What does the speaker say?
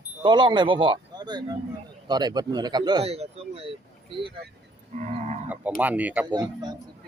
ต่อรองได้บ่พ่อ ต่อได้ครับ ต่อได้เบิดมือเลยครับเด้อ ได้ก็ส่งให้ฟรีครับ ครับประมาณนี้ครับผม 30